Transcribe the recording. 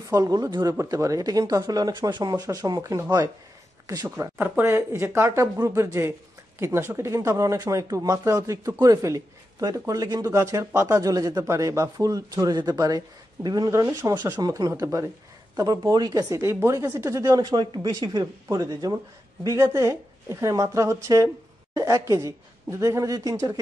ফলগুলো ঝরে পড়তে পারে। এটা কিন্তু আসলে অনেক সময় সমস্যার সম্মুখীন হয় কৃষকরা। তারপরে এই যে কার্টাপ গ্রুপের যে কীটনাশক, এটা কিন্তু আমরা অনেক সময় একটু মাত্রা অতিরিক্ত করে ফেলি। তো এটা করলে কিন্তু গাছের পাতা জ্বলে যেতে পারে বা ফুল ঝরে যেতে পারে, বিভিন্ন ধরনের সমস্যার সম্মুখীন হতে পারে। তারপর বোরিক অ্যাসিড, এই বোরিক অ্যাসিডটা যদি অনেক সময় একটু বেশি পড়ে দেয়, যেমন বিঘাতে এখানে মাত্রা হচ্ছে 1 কেজি, যদি এখানে যদি 3-4